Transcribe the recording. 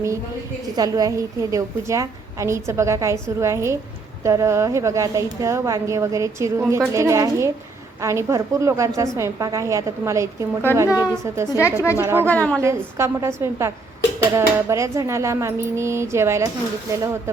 मामीची चालू आहे इथे देवपूजा आणि हिचं बघा काय सुरू आहे. तर हे बघा, आता इथं वांगे वगैरे चिरून घेतलेले आहेत आणि भरपूर लोकांचा स्वयंपाक आहे. आता तुम्हाला इतके मोठे वांगे दिसत असेल तर तुम्हाला वाटेल इतका मोठा स्वयंपाक. तर बऱ्याच जणाला मामीने जेवायला सांगितलेलं होतं.